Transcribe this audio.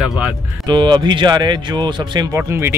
तो अभी जा रहे हैं जो सबसे इम्पोर्टेंट मीटिंग।